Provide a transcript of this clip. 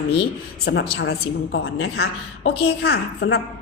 นี้สำหรับชาวราศีมังกรนะคะ โอเคค่ะสำหรับ